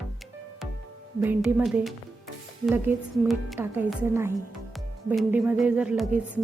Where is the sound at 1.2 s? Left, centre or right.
Centre.